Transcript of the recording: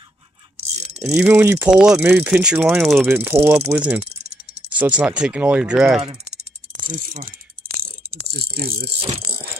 And even when you pull up, maybe pinch your line a little bit and pull up with him so it's not taking all your drag. It's fine. Let's just do this.